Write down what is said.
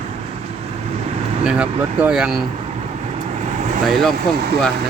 นะครับรถก็ยัง ไหลล่องคล่องตัวนะ